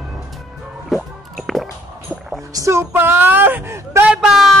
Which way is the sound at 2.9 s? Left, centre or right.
Right.